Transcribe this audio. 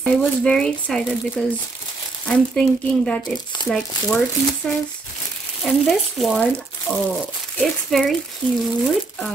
I was very excited because I'm thinking that it's like 4 pieces. And this one, oh, it's very cute.